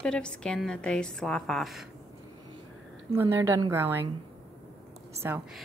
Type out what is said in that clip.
Bit of skin that they slough off when they're done growing. So.